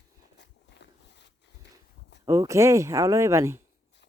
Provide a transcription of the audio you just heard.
โอเค เอาเลยบัดนี้